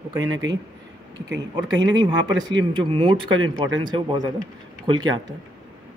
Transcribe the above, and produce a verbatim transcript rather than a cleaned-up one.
वो कहीं ना कहीं कि कहीं और कहीं ना कहीं वहाँ पर इसलिए जो मोड्स का जो इम्पोर्टेंस है वो बहुत ज़्यादा खुल के आता है।